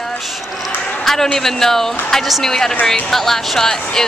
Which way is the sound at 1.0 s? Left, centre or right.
Centre.